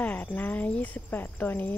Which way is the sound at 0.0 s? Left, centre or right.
Left.